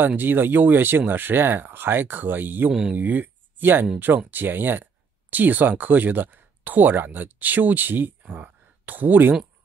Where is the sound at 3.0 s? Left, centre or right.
Right.